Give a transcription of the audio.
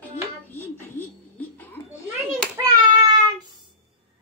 Good morning, frogs!